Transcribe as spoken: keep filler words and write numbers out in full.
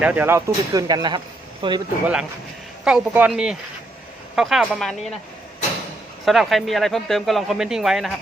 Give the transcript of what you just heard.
ดี๋ยวเดี๋ยวเราเอาตู้ไปคืนกันนะครับตัวนี้บรรจุไว้หลัง ก็อุปกรณ์มี คร่าวๆประมาณนี้นะ สำหรับใครมีอะไรเพิ่มเติมก็ลองคอมเมนต์ทิ้งไว้นะครับ